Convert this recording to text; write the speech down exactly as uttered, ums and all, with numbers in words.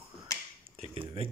Deckel weg.